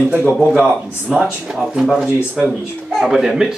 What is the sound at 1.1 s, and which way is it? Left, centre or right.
Speech, centre.